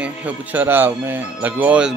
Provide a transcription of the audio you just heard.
Help each other out, man. Like we always.